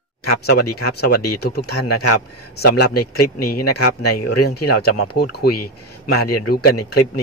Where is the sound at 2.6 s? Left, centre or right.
Left.